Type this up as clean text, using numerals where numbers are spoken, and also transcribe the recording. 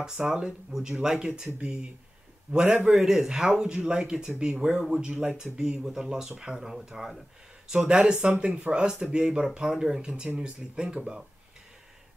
Solid? Would you like it to be whatever it is? How would you like it to be? Where would you like to be with Allah subhanahu wa ta'ala? So that is something for us to be able to ponder and continuously think about.